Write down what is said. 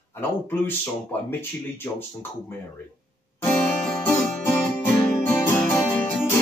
An old blues song by Mitchie Lee Johnston called Mary.